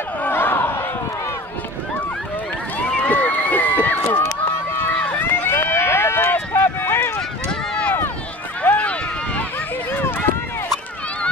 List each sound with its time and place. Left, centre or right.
0.3 s a sound: left
3.1 s run: left
8.6 s run: left